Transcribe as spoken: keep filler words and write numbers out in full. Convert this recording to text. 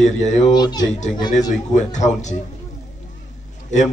Area yote itengenezwe ikuwe county.